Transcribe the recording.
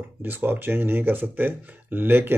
जिसको आप चेंज नहीं कर सकते। लेकिन।